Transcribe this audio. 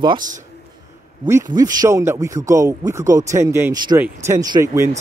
Us, we've shown that we could go 10 games straight, 10 straight wins.